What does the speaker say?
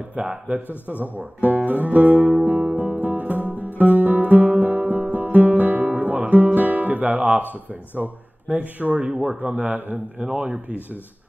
Like that. That just doesn't work. We want to give that opposite thing. So make sure you work on that in all your pieces.